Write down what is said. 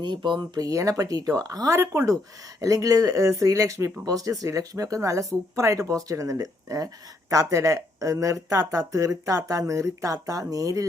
ഇനിയിപ്പം പ്രിയനെ പറ്റിയിട്ടോ ആരെ കൊണ്ടും, അല്ലെങ്കിൽ ശ്രീലക്ഷ്മി ഇപ്പം പോസ്റ്റ്, ശ്രീലക്ഷ്മിയൊക്കെ നല്ല സൂപ്പറായിട്ട് പോസ്റ്റ് ഇടുന്നുണ്ട്. താത്തയുടെ നിർത്താത്ത തെറിത്താത്ത നെറിത്താത്ത നേരിൽ.